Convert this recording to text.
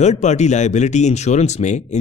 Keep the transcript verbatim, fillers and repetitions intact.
Third party liability insurance में।